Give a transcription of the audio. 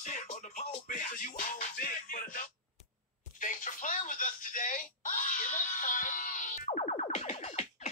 Shit on the pole, bitch, so you own dick. But Thanks for playing with us today. See you next time.